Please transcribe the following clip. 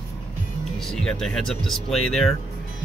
You see you got the heads-up display there.